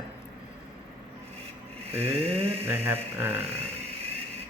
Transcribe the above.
ปื๊ดนะครับ